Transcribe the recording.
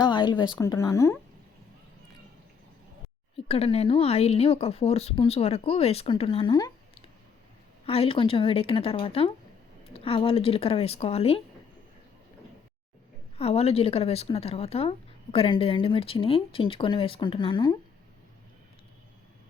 Oil వేసుకుంటున్నాను. ఇక్కడ నేను ఆయిల్ని ఒక 4 స్పూన్స్ వరకు వేసుకుంటున్నాను. ఆయిల్ కొంచెం వేడెక్కిన తర్వాత ఆవాలు జీలకర్ర వేసుకోవాలి. ఆవాలు జీలకర్ర వేసుకున్న తర్వాత ఒక 2 ఎండుమిర్చిని చించుకొని వేసుకుంటున్నాను.